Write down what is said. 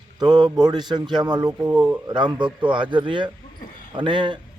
તો બહોળી સંખ્યામાં લોકો, રામ ભક્તો હાજર રહે અને.